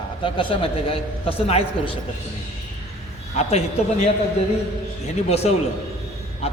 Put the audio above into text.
आता कसं आहे माहिती आहे काय, तसं नाहीच करू शकत तुम्ही. आता इथं पण हे आता जरी ह्यांनी बसवलं.